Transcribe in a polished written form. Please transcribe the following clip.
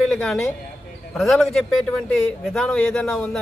కానీ ప్రజలకు చెప్పేటువంటి విధానం ఏదైనా ఉందంటే.